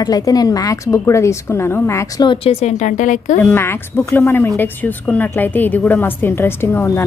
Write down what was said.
అట్లయితే నేను maths book కూడా తీసుకున్నాను. మ్యాథ్స్ లో వచ్చేసి ఏంటంటే like maths book లో మనం ఇండెక్స్ చూసుకున్నట్లయితే ఇది కూడా మస్తు ఇంట్రెస్టింగ్ గా ఉంది.